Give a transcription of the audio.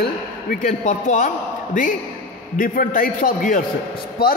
We can perform the different types of gears, spur.